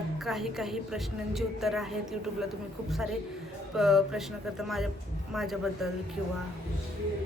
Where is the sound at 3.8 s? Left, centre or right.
Centre.